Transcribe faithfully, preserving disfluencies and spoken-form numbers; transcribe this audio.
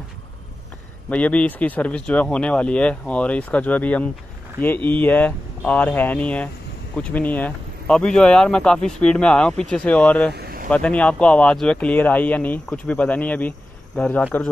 भाई अभी इसकी सर्विस जो है होने वाली है। और इसका जो है अभी हम ये ई है, आर है नहीं है, कुछ भी नहीं है। अभी जो है यार मैं काफ़ी स्पीड में आया हूँ पीछे से, और पता नहीं आपको आवाज़ जो है क्लियर I या नहीं, कुछ भी पता नहीं है। अभी घर जाकर जो।